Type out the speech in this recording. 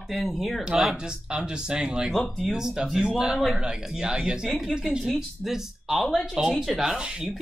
In here, like, I'm just saying, like, look, do you want to, like, you think you can teach this? I'll let you teach it. I don't. You.